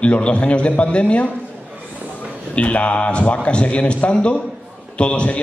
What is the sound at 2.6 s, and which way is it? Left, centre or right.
A man's voice, left.